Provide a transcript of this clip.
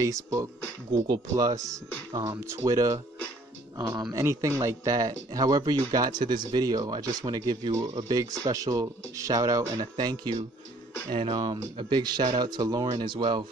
Facebook, Google Plus, Twitter, anything like that. However you got to this video, I just want to give you a big special shout out and a thank you. And a big shout out to Lauren as well.